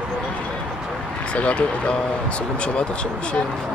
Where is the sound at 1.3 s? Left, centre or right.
Left.